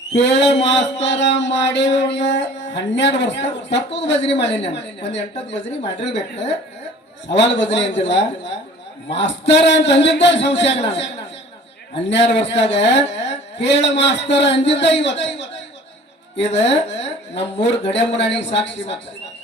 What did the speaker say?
ಕೇಳ ಮಾಸ್ತರ ಮಾಡಿ ಒಂದು 12 ವರ್ಷ ತತ್ವದ ಭಜನೆ ಮಾಡಿ ನಾನು. ಒಂದ್ 8 ಭಜನೆ ಮಾಡಿರ್ಬೇಕು, ಸವಾಲು ಭಜನೆ ಅಂತಿಲ್ಲ. ಮಾಸ್ತರ ಅಂತ ಅಂದಿದ್ದ ಸಂಶಯ ನಾನು. 12 ವರ್ಷದಾಗ ಕೇಳ ಮಾಸ್ತರ ಅಂದಿದ್ದ ಇವತ್ತು. ಇದು ನಮ್ಮೂರ್ ಗಡೆಮ್ಮನಾಣಿ ಸಾಕ್ಷಿ. ಮತ್ತೆ.